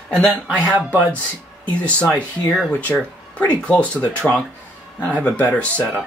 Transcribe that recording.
And then I have buds either side here, which are pretty close to the trunk, and I have a better setup.